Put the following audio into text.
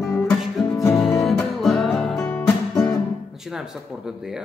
Курочка, где была? Начинаем с аккорда D.